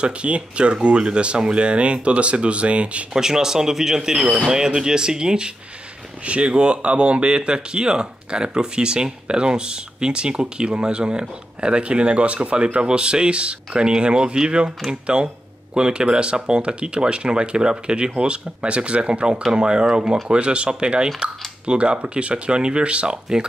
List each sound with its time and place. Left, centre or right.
0.0 s speech: right
3.1 s speech: centre